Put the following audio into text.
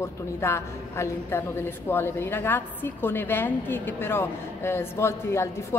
Opportunità all'interno delle scuole per i ragazzi, con eventi che però svolti al di fuori.